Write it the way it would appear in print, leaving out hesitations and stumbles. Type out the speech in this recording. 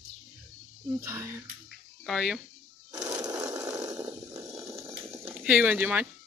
I'm tired. Are you? Here, you wanna do mine?